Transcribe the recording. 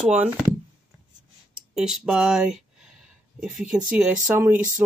One is by, if you can see, a Summary.